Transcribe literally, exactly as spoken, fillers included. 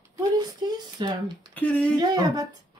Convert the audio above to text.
What is this? Um, Kitty. Oh. Yeah, yeah, but.